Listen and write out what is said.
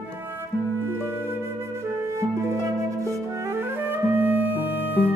(no speech)